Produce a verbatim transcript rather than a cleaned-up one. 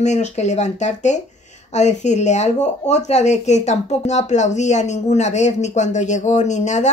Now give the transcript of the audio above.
Menos que levantarte a decirle algo. Otra de que tampoco no aplaudía ninguna vez, ni cuando llegó, ni nada.